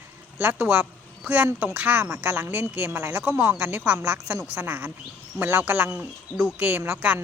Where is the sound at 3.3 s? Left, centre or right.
Right.